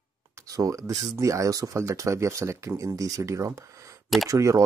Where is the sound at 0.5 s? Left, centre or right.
Right.